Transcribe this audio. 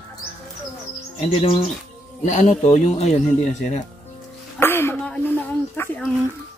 And then, nung, na ano to, yung ayon, hindi nasira. Ano, mga ano na ang, kasi ang.